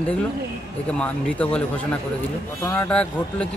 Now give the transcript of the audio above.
দেখলো, দেখে মৃত বলে ঘোষণা করে দিল। ঘটনাটা ঘটলো কি।